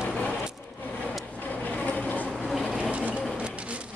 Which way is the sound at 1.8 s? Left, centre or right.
Left.